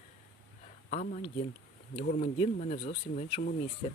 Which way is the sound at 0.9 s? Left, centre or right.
Left.